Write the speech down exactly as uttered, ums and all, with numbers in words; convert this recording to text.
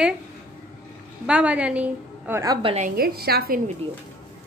बाबा जानी। और अब बनाएंगे शाफिन वीडियो।